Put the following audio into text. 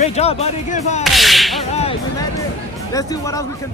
Great job, buddy. Give five. All right, we made it. Let's see what else we can do.